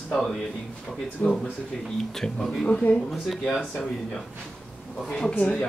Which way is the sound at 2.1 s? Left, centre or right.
Centre.